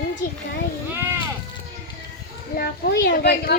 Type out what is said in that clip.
இஞ்சிக்காய். நான் போய் அங்கே.